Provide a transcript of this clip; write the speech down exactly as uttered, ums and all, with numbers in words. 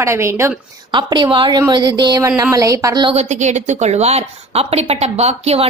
வேண்டும். அப்படி வாழும்பொழுது தேவன் நம்மளை பரலோகத்துக்கு எடுத்துக்கொள்வார். அப்படிப்பட்ட பாக்கியவான்.